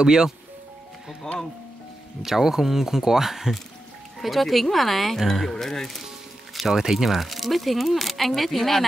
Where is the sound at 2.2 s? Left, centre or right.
Centre.